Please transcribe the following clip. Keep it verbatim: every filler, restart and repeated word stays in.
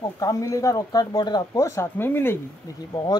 आपको काम मिलेगा और कट बॉर्डर आपको साथ में मिलेगी। देखिए बहुत।